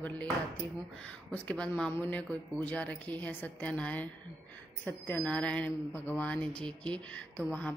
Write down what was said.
ले आती हूँ। उसके बाद मामू ने कोई पूजा रखी है सत्यनारायण भगवान जी की, तो वहाँ।